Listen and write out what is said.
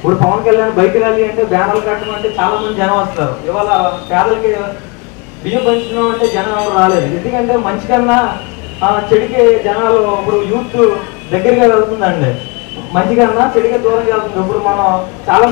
ఇప్పుడు Pawan Kalyan bike rally అంటే బ్యానర్లు కట్టడం అంటే చాలా మంది జనం వస్తారు. ఇవాళ పేదలకి బియ్యం పంచుతున్నాం అంటే జనం ఎవరు రాలేదు. ఎందుకంటే మంచి కన్నా చెడుకే జనాలు ఇప్పుడు యూత్ దగ్గరగా వెళ్తుందండి, మంచి కన్నా చెడుగా దూరంగా వెళ్తుంది. ఇప్పుడు మనం చాలా.